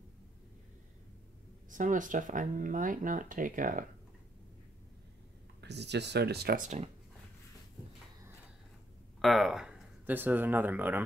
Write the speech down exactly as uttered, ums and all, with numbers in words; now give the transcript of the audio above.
Some of the stuff I might not take out because it's just so disgusting. Oh, this is another modem.